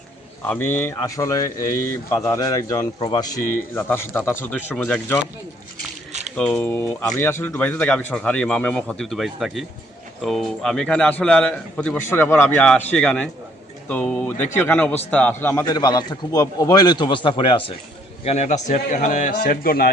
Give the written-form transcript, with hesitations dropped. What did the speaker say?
আমি আসলে এই বাজারের একজন প্রবাসী দাতা সদস্যের মধ্যে একজন। তো আমি আসলে দুবাইতে থাকি, আমি সরকারি ইমাম এবং খতিব দুবাইতে থাকি। তো আমি এখানে আসলে আর প্রতি বছর এবার আমি আসি এখানে, তো দেখি ওখানে অবস্থা আসলে আমাদের বাজারটা খুব অবহেলিত অবস্থা পড়ে আছে। এখানে একটা সেট, এখানে সেট ঘর নাই।